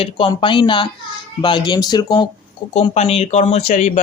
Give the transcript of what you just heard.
Company না বা গেমসের কোম্পানির কর্মচারী বা।